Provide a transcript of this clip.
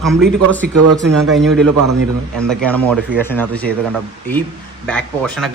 Complete കുറേ sticker works ഞാൻ കഴിഞ്ഞ വീഡിയോയിൽ പറഞ്ഞിരുന്നു എന്തൊക്കെയാണ് മോഡിഫിക്കേഷനകത്ത് ചെയ്ത് കണ്ട. ഈ ബാക്ക് പോർഷനൊക്കെ.